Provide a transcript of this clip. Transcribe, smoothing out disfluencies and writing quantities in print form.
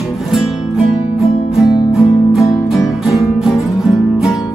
(no speech)